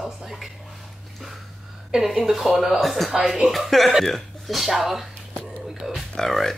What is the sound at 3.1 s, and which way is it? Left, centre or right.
Speech, centre.